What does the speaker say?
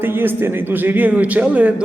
Атеїсти, не дуже віруючі, але.